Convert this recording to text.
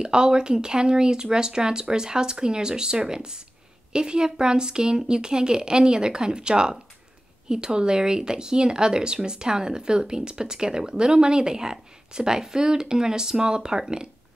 All work in canneries, restaurants, or as house cleaners or servants. If you have brown skin, you can't get any other kind of job. He told Larry that he and others from his town in the Philippines put together what little money they had to buy food and rent a small apartment.